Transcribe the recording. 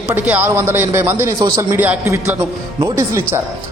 ఇప్పటికే 680 మందిని social media యాక్టివిస్టులను నోటీసులు ఇచ్చారు.